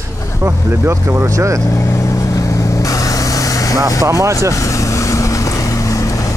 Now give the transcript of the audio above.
О, лебедка выручает. На автомате.